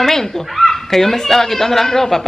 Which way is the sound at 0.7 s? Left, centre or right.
Centre.